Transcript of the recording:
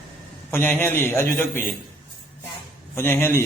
พ่อใหญ่แฮร์รี่อายุจักปี พ่อใหญ่แฮร์รี่